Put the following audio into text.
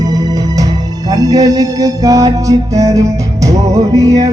கண்களுக்கு காட்சி தரும் ஓவிய.